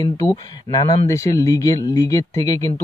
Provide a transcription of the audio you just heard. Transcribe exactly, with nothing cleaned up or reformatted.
কিন্তু নানান দেশের লিগের লিগের থেকে কিন্তু।